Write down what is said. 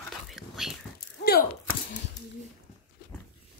Do it later. No.